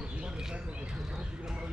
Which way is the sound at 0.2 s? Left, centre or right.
Centre.